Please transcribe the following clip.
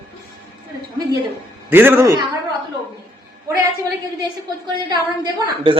আমি দিয়ে দেবো। দিয়ে দেবে তুমি? আমার আবার অত লোভ নেই, পড়ে আছে বলে কেউ যদি এসে খোঁজ করে যেটা আমরা আমি দেবো না। বেশ।